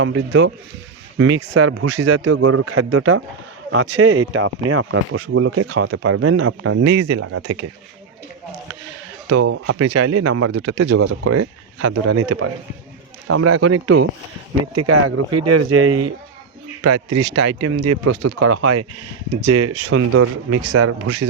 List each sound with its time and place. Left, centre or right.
0.0 s speech: right
9.3 s speech: right
13.2 s speech: right
17.6 s speech: right